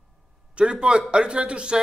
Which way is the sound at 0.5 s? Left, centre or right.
Right.